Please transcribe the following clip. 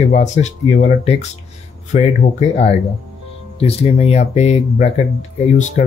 बाद से ये वाला टेक्स्ट फेड होके आएगा। तो इसलिए मैं यहाँ पे एक ब्रैकेट यूज़ कर।